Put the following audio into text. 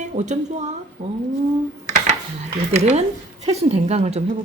어쩜 좋아. 자, 얘들은 새순 댕강을 좀 해볼게요.